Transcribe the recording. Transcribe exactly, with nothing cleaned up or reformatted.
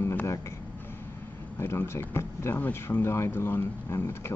In the deck. I don't take damage from the Eidolon, and it kills.